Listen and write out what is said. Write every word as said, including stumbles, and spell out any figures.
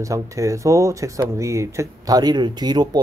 상태에서 책상 위 책 다리를 뒤로 뻗.